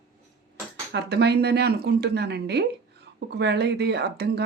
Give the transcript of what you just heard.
అర్థమైందని అనుకుంటున్నానండి. ఒకవేళ ఇది అర్థం